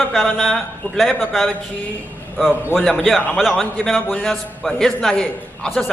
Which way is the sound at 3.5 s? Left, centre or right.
Centre.